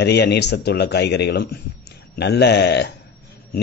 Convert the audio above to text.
நிறைய நீர் சத்துள்ள காய்கறிகளும் நல்ல.